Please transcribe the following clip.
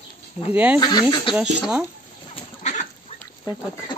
Грязь не страшна, так как